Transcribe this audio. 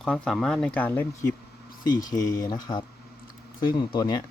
ความสามารถในการเล่นคลิป 4K นะครับ ซึ่งตัวเนี้ย